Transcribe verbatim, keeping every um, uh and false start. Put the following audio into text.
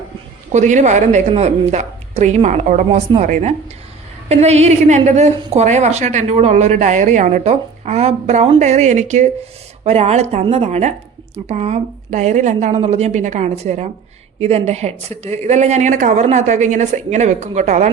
കൊതുകിന് പകരം തേക്കുന്ന എന്താ ക്രീമാണ് ഒഡോമോസ് എന്ന് പറയുന്നത്. പിന്നെ ഈ ഇരിക്കുന്ന എന്റെത് കുറേ വർഷമായിട്ട് എന്റെ കൂടെ ഉള്ളൊരു ഡയറിയാണ് കേട്ടോ. ആ ബ്രൗൺ ഡയറി എനിക്ക് ഒരാൾ തന്നതാണ്. അപ്പോൾ ആ ഡയറിയിൽ എന്താണെന്നുള്ളത് ഞാൻ പിന്നെ കാണിച്ചു തരാം. ഇതെന്റെ ഹെഡ്സെറ്റ്. ഇതെല്ലാം ഞാനിങ്ങനെ കവറിനകത്തൊക്കെ ഇങ്ങനെ ഇങ്ങനെ വെക്കും കേട്ടോ. അതാണ്.